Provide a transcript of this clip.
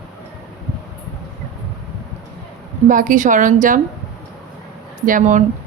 বাকি সরঞ্জাম যেমন।